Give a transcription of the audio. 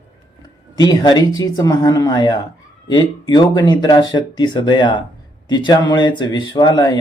ती हरीचीच महान माया, योगनिद्रा शक्ती सदया, तिच्यामुळेच विश्वाला.